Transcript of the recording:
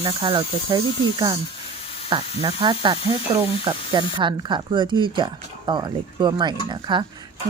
นะคะ เราจะใช้วิธีการ ตัดนะคะ ตัดให้ตรงกับจันทันค่ะ เพื่อที่จะต่อเหล็กตัวใหม่นะคะ